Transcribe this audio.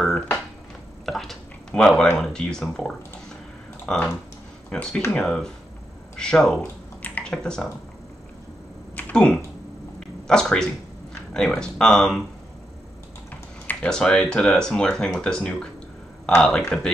For that. Well, what I wanted to use them for. You know, speaking of show, check this out. Boom! That's crazy. Anyways, yeah, so I did a similar thing with this nuke, like the big